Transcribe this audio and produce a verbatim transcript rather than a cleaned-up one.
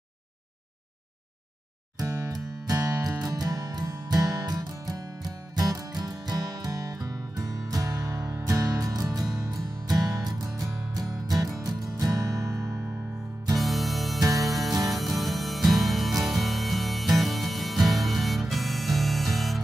(no speech)